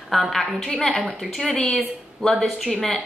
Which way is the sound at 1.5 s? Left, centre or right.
Left.